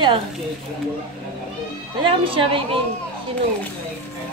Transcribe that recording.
Yeah. Hayaan mo siya, baby. She knows.